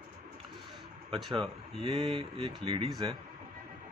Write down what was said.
अच्छा, ये एक लेडीज़ हैं।